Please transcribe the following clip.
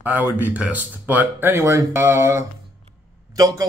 I would be pissed. But anyway, don't go.